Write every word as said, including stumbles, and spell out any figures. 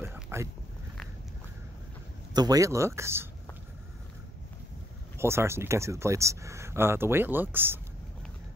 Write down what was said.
I, the way it looks, whole sorry, you can't see the plates. Uh, the way it looks,